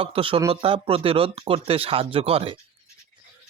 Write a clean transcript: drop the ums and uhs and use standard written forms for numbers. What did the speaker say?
রক্তশূন্যতা প্রতিরোধ করতে সাহায্য করে।